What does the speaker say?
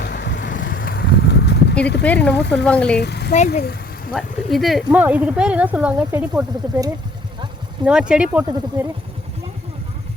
இதுக்கு பேர் என்னமோ சொல்லுவாங்களே. வயல்வெளி. இது அம்மா, இதுக்கு பேர் என்ன சொல்லுவாங்க? செடி போட்டதுக்கு பேர், இந்த மாதிரி செடி போட்டதுக்கு பேர்?